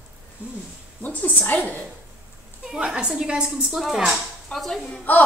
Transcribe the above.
What's inside of it? What? I said you guys can split that. I was like, Oh.